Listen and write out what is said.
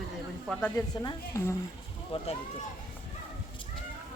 পর্দা দিয়েছে না, পর্দা দিতে।